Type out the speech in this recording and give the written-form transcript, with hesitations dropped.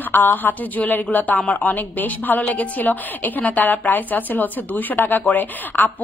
হাতের জুয়েলারি গুলো তো আমার অনেক বেশ ভালো লেগেছিল। এখানে তারা প্রাইস চাচ্ছিল হচ্ছে 200 টাকা করে। আপু।